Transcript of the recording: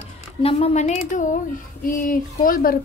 ನಮ್ಮ ಮನೆಯದು ಈ ಕೋಲ್ ಬರುತ್ತೆ.